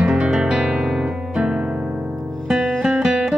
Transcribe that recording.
(no speech)